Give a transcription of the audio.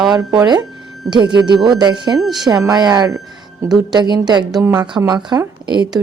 দেওয়ার পরে ঢেকে দিব। দেখেন সেমাই আর দুধটা কিন্তু একদম মাখা মাখা। এই তো।